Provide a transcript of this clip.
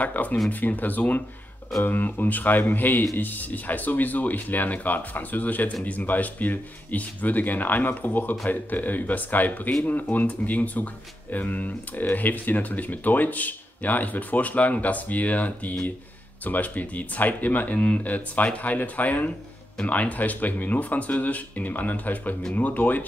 Aufnehmen mit vielen Personen und schreiben, hey, ich heiße sowieso, ich lerne gerade Französisch jetzt in diesem Beispiel, ich würde gerne einmal pro Woche über Skype reden und im Gegenzug helfe ich dir natürlich mit Deutsch. Ja, ich würde vorschlagen, dass wir zum Beispiel die Zeit immer in zwei Teile teilen. Im einen Teil sprechen wir nur Französisch, in dem anderen Teil sprechen wir nur Deutsch.